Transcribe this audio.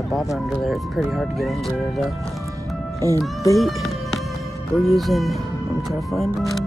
Bobber under there. It's pretty hard to get under there though. And bait, we're using, let me try to find one.